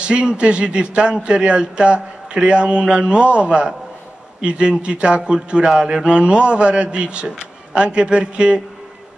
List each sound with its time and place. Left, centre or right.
0.0 s speech: right